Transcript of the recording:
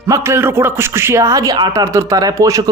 ಮಕ್ಕಳೆಲ್ಲರೂ ಕೂಡ ಖುಷಿ ಖುಷಿಯಾಗಿ ಆಟ ಆಡ್ತಿರ್ತಾರೆ. ಪೋಷಕರು.